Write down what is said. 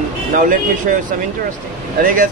Now let me show you some interesting. And you guys.